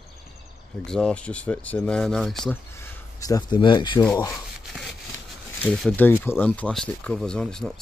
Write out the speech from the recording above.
Exhaust just fits in there nicely. Just have to make sure that if I do put them plastic covers on, it's not